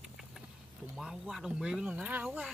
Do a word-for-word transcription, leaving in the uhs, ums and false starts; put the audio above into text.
Tôi mau qua đồng mê nó nào.